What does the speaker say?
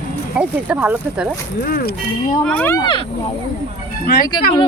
এই কেকটা ভালো খেতে রে। এই কেকগুলো।